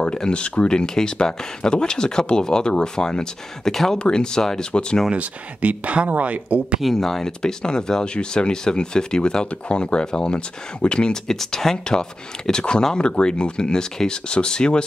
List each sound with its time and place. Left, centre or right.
0.0 s speech: left
3.6 s speech: centre
4.0 s speech: centre
5.1 s speech: right
6.8 s speech: centre
11.3 s speech: centre